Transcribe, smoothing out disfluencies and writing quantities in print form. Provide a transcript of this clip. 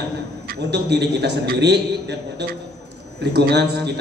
Untuk diri kita sendiri dan untuk lingkungan sekitar.